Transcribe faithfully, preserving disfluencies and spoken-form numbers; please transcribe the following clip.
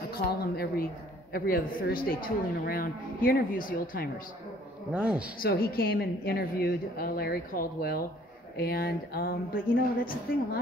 A column every every other Thursday, tooling around. He interviews the old timers. Nice. So he came and interviewed uh, Larry Caldwell, and um, but you know that's the thing. A lot.